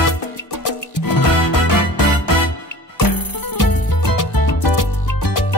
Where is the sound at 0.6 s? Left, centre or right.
Left.